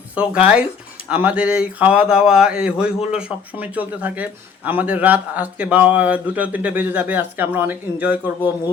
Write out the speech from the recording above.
So guys, আমাদের এই খাওয়া দাওয়া, এই হই হুল্লোড় সবসময় চলতে থাকে। আমাদের রাত আজকে বা 2টা 3টা বেজে যাবে। আজকে আমরা অনেক এনজয় করব।